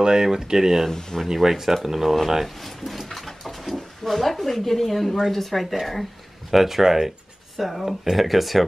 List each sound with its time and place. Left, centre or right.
0.0 s speech: right
0.8 s speech: centre
1.3 s speech: centre
2.4 s speech: centre
3.1 s a sound: centre
5.3 s speech: centre
6.5 s speech: centre